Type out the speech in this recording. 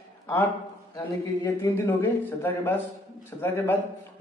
8 यानी कि ये 3 दिन हो गए 17 के बाद।